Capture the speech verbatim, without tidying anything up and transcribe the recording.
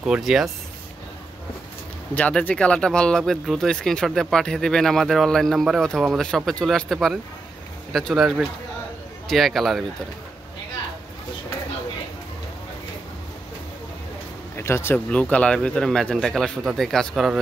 Gorgeous. যাদের যে কালারটা ভালো লাগবে দ্রুত স্ক্রিনশট দিয়ে পাঠিয়ে দেবেন আমাদের অনলাইন নাম্বারে, অথবা আমাদের শপে চলে আসতে পারেন। এটা চলে আসবে টিয়া কালারের ভিতরে। এটা হচ্ছে ব্লু কালারের ভিতরে ম্যাজেন্টা কালার সুতা দিয়ে কাজ করা।